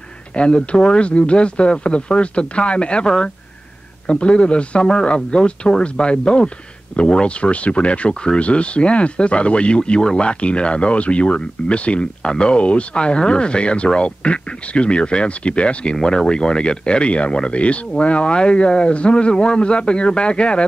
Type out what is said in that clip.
And the tours, you just, for the first time ever, completed a summer of ghost tours by boat. The world's first supernatural cruises. Yes. By the way, you were lacking on those. You were missing on those. I heard. Your fans are all, excuse me, your fans keep asking, when are we going to get Eddie on one of these? Well, as soon as it warms up and you're back at it.